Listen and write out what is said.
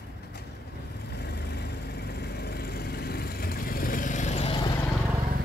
(no speech)